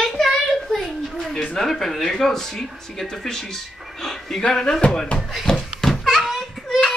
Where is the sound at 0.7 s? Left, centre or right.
Centre.